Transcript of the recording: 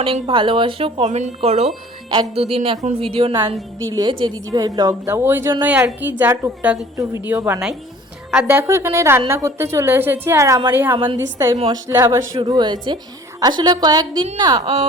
অনেক ভালোবাসো, কমেন্ট করো। এক দুদিন এখন ভিডিও না দিলে যে দিদিভাই ব্লগ দাও, ওই জন্যই আর কি যা টুকটাক একটু ভিডিও বানাই। আর দেখো এখানে রান্না করতে চলে এসেছি, আর আমার এই হামানদিস্তায় মশলা আবার শুরু হয়েছে। আসলে কয়েকদিন না